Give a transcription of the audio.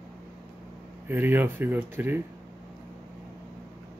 Area figure 3.